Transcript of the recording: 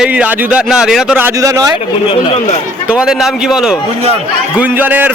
এই রাজুদা না, এরা তো রাজুদা নয়। তোমাদের নাম কি বলো? গুঞ্জনের।